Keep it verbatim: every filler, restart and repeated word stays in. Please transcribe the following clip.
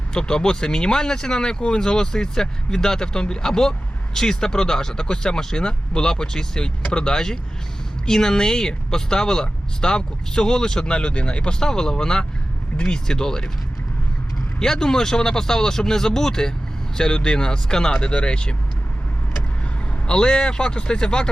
Тобто або це мінімальна ціна, на яку він зголоситься віддати автомобіль, або чиста продажа. Так ось ця машина була по чистій продажі, і на неї поставила ставку всього лише одна людина. І поставила вона двісті доларів. Я думаю, що вона поставила, щоб не забути, ця людина з Канади, до речі. Але факт остається фактом.